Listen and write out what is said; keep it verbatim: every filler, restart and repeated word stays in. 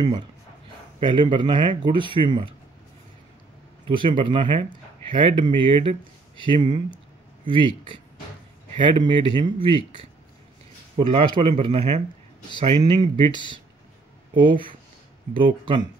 पहले में भरना है गुड स्विमर, दूसरे में भरना है had made him weak, had made him weak, और लास्ट वाले में भरना है shining bits of broken.